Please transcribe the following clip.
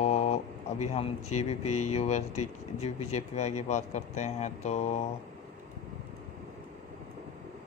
अभी हम GBP USD, GBP JPY की बात करते हैं तो।